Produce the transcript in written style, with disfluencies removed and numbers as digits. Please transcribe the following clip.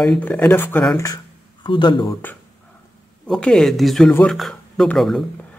Enough current to the load. Okay, this will work, no problem.